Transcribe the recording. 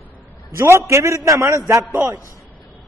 જુઓ કેવી રીતના માણસ જાગતો હોય છે.